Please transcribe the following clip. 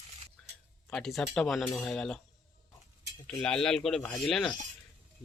পাটিসাপটা বানানো হয়ে গেল। একটু লাল লাল করে ভাজলে না।